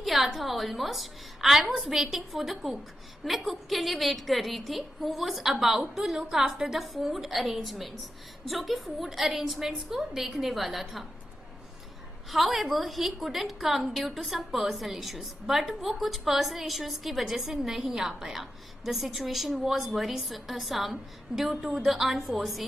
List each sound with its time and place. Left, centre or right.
0.0 s a woman's voice: centre
12.3 s a woman's voice: centre